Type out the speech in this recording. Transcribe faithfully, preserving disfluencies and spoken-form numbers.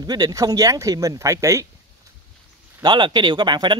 Quyết định không dán thì mình phải kỹ. Đó là cái điều các bạn phải đánh.